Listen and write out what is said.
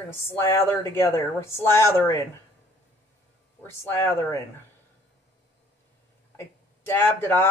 We're going to slather together. We're slathering. We're slathering. I dabbed it